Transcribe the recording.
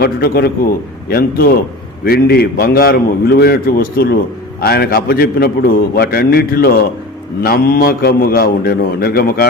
కట్టుట కొరకు ఎంతో వెండి, బంగారము, విలువైన వస్తువులు ఆయనకు అప్పచెప్పినప్పుడు వాటన్నిటిలో నమ్మకముగా ఉండెను. నిర్గమకాండ.